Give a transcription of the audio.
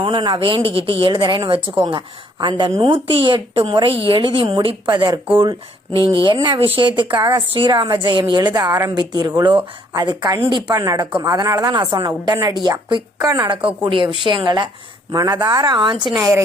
நான் வேண்டிக்கிட்டு எழுதுறேன்னு வச்சுக்கோங்க. அந்த 108 முறை எழுதி முடிப்பதற்குள் நீங்கள் என்ன விஷயத்துக்காக ஸ்ரீராம ஜெயம் எழுத ஆரம்பித்தீர்களோ அது கண்டிப்பாக நடக்கும். அதனால தான் நான் சொன்னேன், உடனடியாக குயிக்காக நடக்கக்கூடிய விஷயங்களை மனதார ஆஞ்சநேயரை.